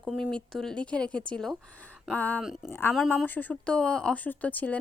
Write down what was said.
মৃত্যু লিখে রেখেছিল। আমার মামা শ্বশুর তো অসুস্থ ছিলেন।